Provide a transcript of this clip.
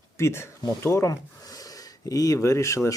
Під мотором. І вирішили,